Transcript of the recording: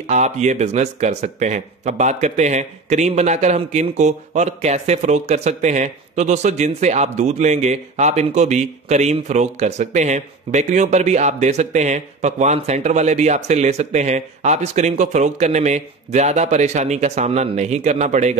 आप ये बिजनेस कर सकते हैं। अब बात करते हैं क्रीम बनाकर हम किन को और कैसे फरोख्त कर सकते हैं। तो दोस्तों, जिनसे आप दूध लेंगे आप इनको भी क्रीम फरोख्त कर सकते हैं। बेकरियों पर भी आप दे सकते हैं, पकवान सेंटर वाले भी आपसे ले सकते हैं। आप इस क्रीम को फरोख्त करने में ज्यादा परेशानी का सामना नहीं करना पड़ेगा।